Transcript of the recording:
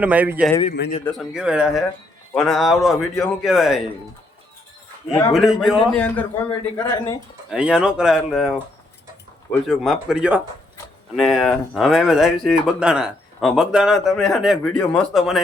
આવી ગયા હેવી મંદિર દર્શન કેવાય છે, પણ આવડો વિડીયો શું કહેવાય, હું ભૂલી ગયો. મંદિરની અંદર કોમેડી કરાય નહીં. અહીંયા ન કરાય એટલે બોલશો, માફ કરજો. અને હવે અમે જાય છીએ બગદાણા. હા, બગદાણા તમને હે ને એક વિડીયો મસ્ત બનાવી.